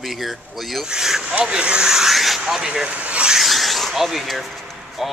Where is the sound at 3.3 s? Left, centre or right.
Centre.